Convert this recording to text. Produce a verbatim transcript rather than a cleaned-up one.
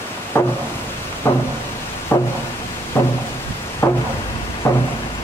(no speech)